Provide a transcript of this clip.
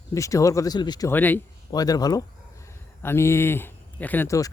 বৃষ্টি হওয়ার কথা ছিল, বৃষ্টি হয় নাই, ওয়েদার ভালো। আমি এখানে তো।